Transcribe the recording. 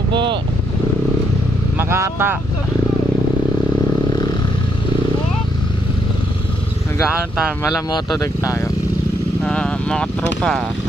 Po. Makata. Nag-aan tayo, Malamoto dag tayo. Mga tropa.